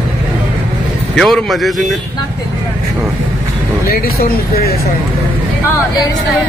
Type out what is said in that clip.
ఎవరమ్మా చేసింది? నాకు తెలియదు. లేడీస్ మిస్బిహేవ్ చేశారు. లేడీస్.